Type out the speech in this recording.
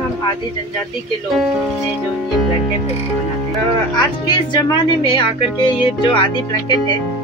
हम आदि जनजाति के लोग ने जो ये ब्लैंकेट है उसको बनाते हैं। आज के इस जमाने में आकर के ये जो आदि ब्लैंकेट है।